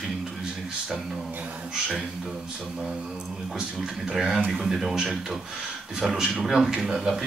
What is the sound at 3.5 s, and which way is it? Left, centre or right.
A man's voice, centre.